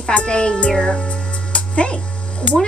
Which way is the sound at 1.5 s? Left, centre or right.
Left.